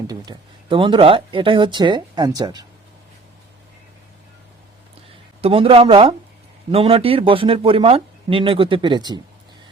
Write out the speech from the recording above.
Centimetre. তো বন্ধুরা, এটাই হচ্ছে অ্যান্সার। তো বন্ধুরা, আমরা নমুনাটির বসনের পরিমাণ নির্ণয় করতে পেরেছি।